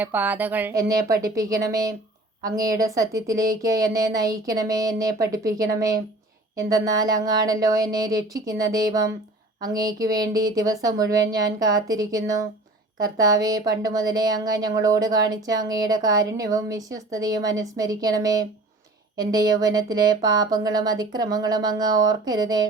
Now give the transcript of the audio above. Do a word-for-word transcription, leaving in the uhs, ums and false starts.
പാതകൾ എന്നെ പഠിപ്പിക്കണമേ. അങ്ങയുടെ സത്യത്തിലേക്ക് എന്നെ നയിക്കണമേ, എന്നെ പഠിപ്പിക്കണമേ. എന്തെന്നാൽ അങ്ങാണല്ലോ എന്നെ രക്ഷിക്കുന്ന ദൈവം. അങ്ങേക്ക് വേണ്ടി ദിവസം മുഴുവൻ ഞാൻ കാത്തിരിക്കുന്നു. കർത്താവെ, പണ്ട് മുതലേ അങ്ങ് ഞങ്ങളോട് കാണിച്ച അങ്ങയുടെ കാരുണ്യവും വിശ്വസ്തതയും അനുസ്മരിക്കണമേ. എന്റെ യൗവനത്തിലെ പാപങ്ങളും അതിക്രമങ്ങളും അങ്ങ് ഓർക്കരുതേ.